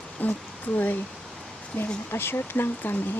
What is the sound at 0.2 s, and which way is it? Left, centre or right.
Speech, left.